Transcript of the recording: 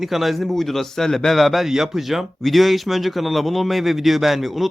Analizini bu videoda sizlerle beraber yapacağım. Videoya geçmeden önce kanala abone olmayı ve videoyu beğenmeyi unutmayın.